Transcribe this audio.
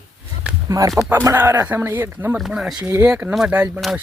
મારા પપ્પા બનાવેલા છે હમણાં, એક નંબર બનાવશે, એક નંબર ડાલ બનાવશે.